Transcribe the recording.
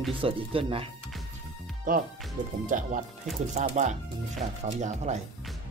Desert Eagle นะ ก็เดี๋ยวผมจะวัดให้คุณทราบว่ามันมีขนาดความยาวเท่าไหร่